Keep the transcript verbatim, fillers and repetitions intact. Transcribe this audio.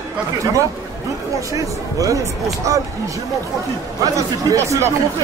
Tu vois? Deux, trois chaises, ouais. On se pose Al, une gément tranquille. Vas-y, c'est plus facile à filtrer.